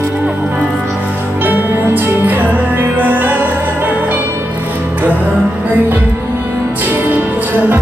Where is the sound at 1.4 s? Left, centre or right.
Right.